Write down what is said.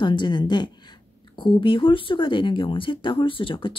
던지는데 곱이 홀수가 되는 경우는 셋 다 홀수죠. 그쵸?